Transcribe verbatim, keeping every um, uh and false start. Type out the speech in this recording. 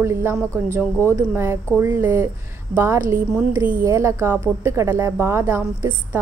இல்லாமல் கொஞ்சம் கோதுமை, கொள்ளு, பார்லி, முந்திரி, ஏலக்காய், பொட்டுக்கடலை, பாதாம், பிஸ்தா.